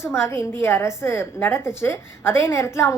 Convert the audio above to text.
மோசமாக இந்திய அரசு நடத்துச்சு. அதே நேரத்துல அவங்க